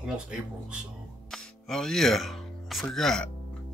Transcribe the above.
Almost April, so. Oh yeah, I forgot.